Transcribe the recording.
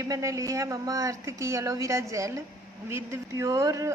मैंने ली है ममाअर्थ की aloe vera gel with pure।